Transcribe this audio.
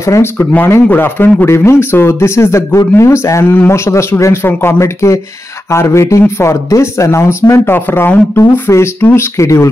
Friends, good morning, good afternoon, good evening. So this is the good news, and most of the students from COMEDK are waiting for this announcement of round 2 phase 2 schedule.